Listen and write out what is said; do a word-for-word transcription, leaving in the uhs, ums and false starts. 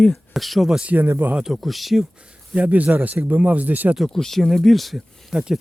Якщо у вас є небагато кущів, я б і зараз, якби мав з десяток кущів не більше, так як